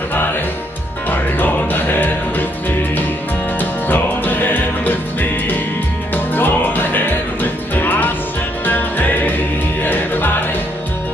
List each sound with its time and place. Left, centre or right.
1.1 s music: left
3.5 s music: left